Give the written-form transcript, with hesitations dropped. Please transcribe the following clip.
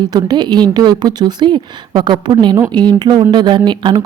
వెళ్తుంటే ఈ ఇంటి వైపు చూసి ఒకప్పుడు నేను ఈ ఇంట్లో ఉండేదాన్ని.